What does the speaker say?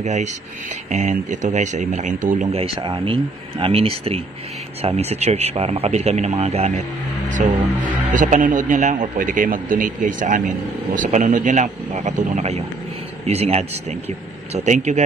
Guys. And ito guys ay malaking tulong guys sa aming ministry, sa aming sa church, para makabili kami ng mga gamit. So sa panonood nyo lang, or pwede kayo mag-donate guys sa amin. O sa panonood nyo lang, makakatulong na kayo using ads. Thank you. So thank you guys.